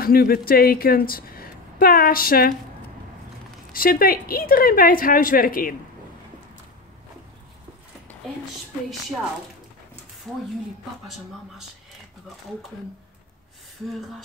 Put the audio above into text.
Nu betekent Pasen. Zit bij iedereen bij het huiswerk in. En speciaal voor jullie papa's en mama's hebben we ook een verrassing.